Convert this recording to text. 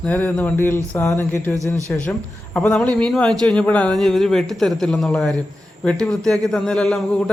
നേരെ ചെന്ന് വണ്ടിയിൽ സാധനം കയറ്റി വെച്ചതിന് ശേഷം അപ്പോൾ നമ്മൾ ഈ മീൻ വാങ്ങിച്ചു കഴിഞ്ഞപ്പോഴാണ് ഇവർ വെട്ടിത്തരത്തില്ലെന്നുള്ള കാര്യം. വെട്ടി വൃത്തിയാക്കി തന്നതിലെല്ലാം നമുക്ക്.